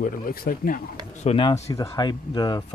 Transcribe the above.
What it looks like now. So now see the